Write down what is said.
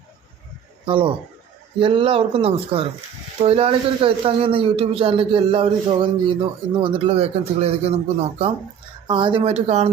Hello, എല്ലാവർക്കും നമസ്കാരം. തൊഴിലാളിക്കൊരു കൈത്താങ്ങ് എന്ന യൂട്യൂബ് ചാനലിലേക്ക് എല്ലാവരും സ്വാഗതം ചെയ്യുന്നു. ഇന്ന് വന്നിട്ടുള്ള വേക്കൻസികൾ ഏതൊക്കെയാണ് നമുക്ക് നോക്കാം. ആദ്യമായിട്ട് കാണുന്ന.